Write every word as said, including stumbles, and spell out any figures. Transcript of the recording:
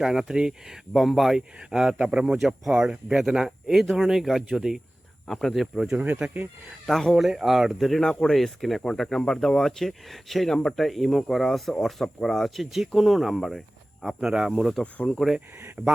China three, Bombay, তারপরে মুজফ্ফর, বেদনা, এই ধরনের গাছ যদি আপনাদের প্রয়োজন হয়ে থাকে তাহলে আর দেরি না করে স্ক্রিনে কন্ট্যাক্ট নাম্বার দেওয়া আছে, সেই নাম্বারটা ইমো করা আছে, হোয়াটসঅ্যাপ করা আছে, যে কোনো নাম্বারে আপনারা মূলত ফোন করে বা।